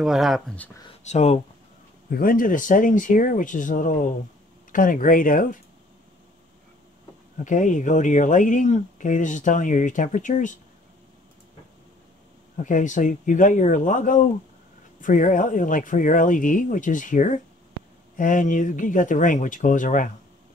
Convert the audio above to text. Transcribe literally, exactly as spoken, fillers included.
What happens. So we go into the settings here, which is a little kind of grayed out. Okay, you go to your lighting. Okay, this is telling you your temperatures. Okay, so you, you got your logo for your like for your L E D, which is here, and you, you got the ring which goes around.